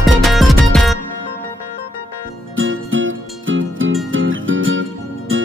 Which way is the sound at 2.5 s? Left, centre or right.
Right.